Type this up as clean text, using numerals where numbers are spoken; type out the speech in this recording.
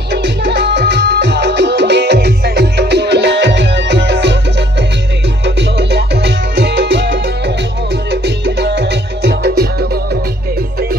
का होगे संगी मोला, मैं सोचत रहिथों तोला, नहीं माने मोर दिल हा, समझावों कैसे।